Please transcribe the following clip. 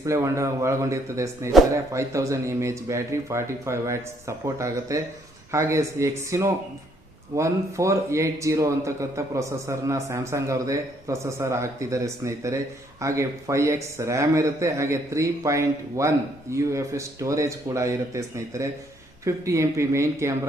Display ಒಳಗೊಂಡಿರ್ತದೆ ಸ್ನೇಹಿತರೆ. 5000 mAh battery, 45 watts support ಆಗುತ್ತೆ. ಹಾಗೆ ಎಕ್ಸಿನೋ 1480 ಅಂತಕ್ಕಂಥ ಪ್ರೊಸೆಸರ್ನ ಸ್ಯಾಮ್ಸಂಗ್ ಅವ್ರದ್ದೇ ಪ್ರೊಸೆಸರ್ ಹಾಕ್ತಿದ್ದಾರೆ ಸ್ನೇಹಿತರೆ. ಹಾಗೆ 5X RAM ಇರುತ್ತೆ. ಹಾಗೆ 3.1 UFS storage ಕೂಡ ಇರುತ್ತೆ ಸ್ನೇಹಿತರೆ. 50 MP main camera.